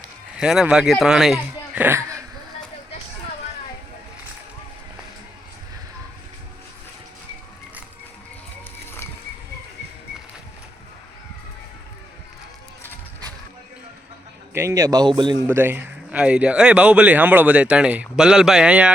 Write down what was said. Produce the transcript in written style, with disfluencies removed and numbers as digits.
હે ને? બાકી ત્રણેય. ક્યાં ગયા બાહુબલી ને બધા? આ રહ્યા. એ બાહુબલી, સાંભળો બધા ત્રણેય. ભલ્લાલભાઈ અહીંયા.